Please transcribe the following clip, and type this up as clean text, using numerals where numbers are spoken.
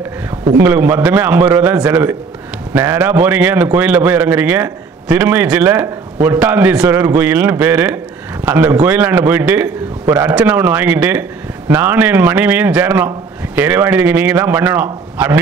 உங்களுக்கு மொத்தமே 50 ரூபா தான் செலவு. நேராக போகிறீங்க, அந்த கோயிலில் போய் இறங்குறீங்க. திருமழிசையில் ஒட்டாந்தீஸ்வரர் கோயில்னு பேர். அந்த கோயிலாண்ட போயிட்டு ஒரு அர்ச்சனை ஒன்று வாங்கிட்டு, நானும் என் மனைவியும் சேரணும், இறைவாடிக்கு நீங்கள் தான் பண்ணணும். அப்படி.